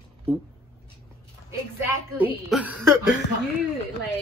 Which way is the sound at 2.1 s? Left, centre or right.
Centre.